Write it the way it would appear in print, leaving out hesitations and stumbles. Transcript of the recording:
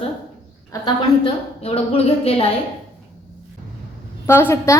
आता आपण इथं एवढं गूळ घेतलेला आहे, पाहू शकता.